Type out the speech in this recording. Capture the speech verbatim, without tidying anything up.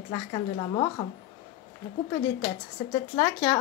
L'arcane de la mort. Vous coupez des têtes. C'est peut-être là qu'il y a